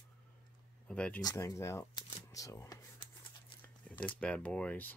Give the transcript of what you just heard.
of edging things out. So if this bad boy's